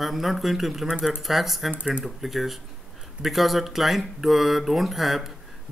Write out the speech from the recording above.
I'm not going to implement that fax and print duplication because that client don't have.